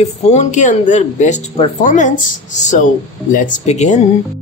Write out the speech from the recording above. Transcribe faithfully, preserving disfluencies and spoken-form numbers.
Phone के अंदर best performance. So let's begin.